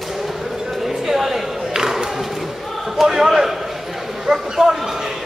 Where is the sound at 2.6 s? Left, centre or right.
Centre.